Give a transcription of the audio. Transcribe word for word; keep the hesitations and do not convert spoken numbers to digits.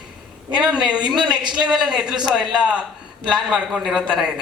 ಏನೋ ನೀವು ಇನ್ನೂ ನೆಕ್ಸ್ಟ್ ಲೆವೆಲ್ ಅಲ್ಲಿ ಎದುರಿಸೋ ಎಲ್ಲ ಪ್ಲಾನ್ ಮಾಡ್ಕೊಂಡಿರೋ ತರ ಇದೆ.